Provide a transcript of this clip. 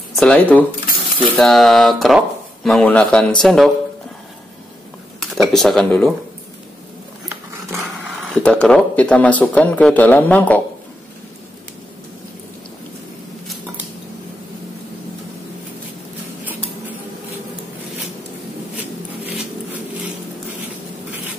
Setelah itu kita kerok menggunakan sendok. Kita pisahkan dulu. Kita kerok, kita masukkan ke dalam mangkok.